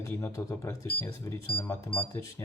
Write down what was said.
No to to praktycznie jest wyliczone matematycznie.